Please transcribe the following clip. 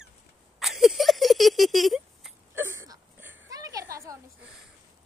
No, tällä kertaa se onnistuu.